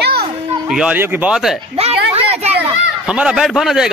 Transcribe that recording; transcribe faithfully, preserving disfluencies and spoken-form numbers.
यार ये कोई बात है, हमारा बैट भाना जाएगा।